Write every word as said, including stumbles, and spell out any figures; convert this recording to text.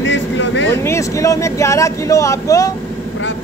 उन्नीस किलो में उन्नीस किलो में ग्यारह किलो आपको। प्राप्त।